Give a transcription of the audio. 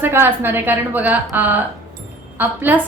का असणार आहे, कारण बघा, आपल्या.